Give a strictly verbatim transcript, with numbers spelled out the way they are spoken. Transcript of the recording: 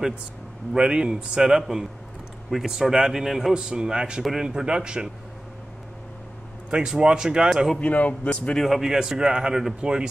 It's ready and set up, and we can start adding in hosts and actually put it in production. Thanks for watching, guys. I hope you know this video helped you guys figure out how to deploy.